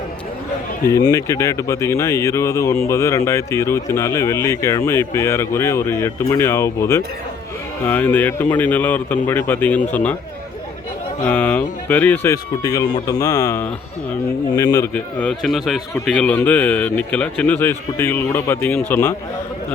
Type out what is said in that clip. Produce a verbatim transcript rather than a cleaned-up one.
இன்றைக்கி டேட்டு பார்த்திங்கன்னா இருபது ஒன்பது ரெண்டாயிரத்தி இருபத்தி நாலு வெள்ளிக்கிழமை. இப்போ ஏறக்குறைய ஒரு எட்டு மணி ஆக போகுது. இந்த எட்டு மணி நிலவரத்தின்படி பார்த்திங்கன்னு சொன்னால் பெரிய சைஸ் குட்டிகள் மட்டும்தான் நின்று இருக்குது. சின்ன சைஸ் குட்டிகள் வந்து நிற்கலை. சின்ன சைஸ் குட்டிகள் கூட பார்த்திங்கன்னு சொன்னால்.